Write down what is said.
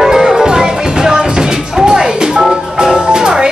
You're playing with John's new toy. Sorry.